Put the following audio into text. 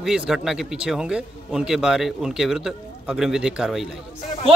भी इस घटना के पीछे होंगे उनके विरुद्ध अग्रिम विधिक कार्रवाई लाई।